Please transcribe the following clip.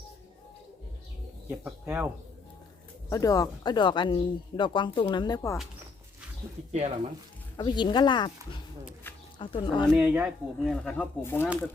เก็บผักแพรว เอาดอกอันดอกกวางตุ้งน้ำได้พ่อ ที่แก่ละมั้ง เอาไปกินก็ลาบ เอาต้นอ่อน เนี่ยย้ายปลูกไงล่ะคันเขาปลูกบ่งามก็